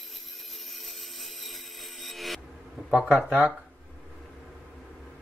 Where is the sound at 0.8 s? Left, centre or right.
Centre.